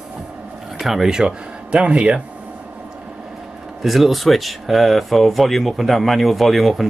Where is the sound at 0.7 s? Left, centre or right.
Centre; by 2.2 s right.